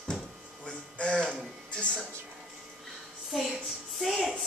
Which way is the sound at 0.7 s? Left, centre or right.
Left.